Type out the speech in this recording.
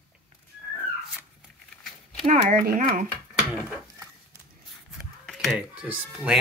No, I already know. Yeah. Okay, just lay.